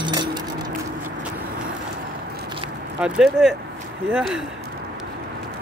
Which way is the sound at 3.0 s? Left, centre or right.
Centre.